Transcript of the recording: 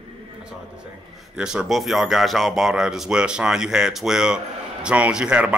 That's all I have to say. Yes, sir. Both of y'all guys, y'all balled out as well. Sean, you had 12. Jones, you had about